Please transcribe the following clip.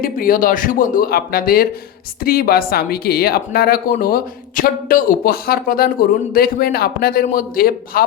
প্রিয় দর্শক বন্ধু, আপনাদের স্ত্রী বা স্বামীকে আপনারা কোনো ছোট্ট উপহার প্রদান করুন, দেখবেন আপনাদের মধ্যে ভাব।